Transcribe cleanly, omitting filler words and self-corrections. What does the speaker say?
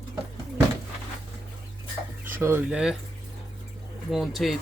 Şöyle monte.